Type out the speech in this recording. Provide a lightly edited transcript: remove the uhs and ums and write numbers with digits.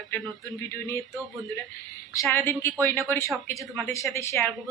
একটা নতুন ভিডিও নিয়ে। তো বন্ধুরা, সারাদিন কি করি না করি সব কিছু তোমাদের সাথে শেয়ার করবো।